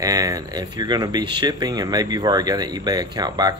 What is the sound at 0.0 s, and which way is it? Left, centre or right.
Speech, centre.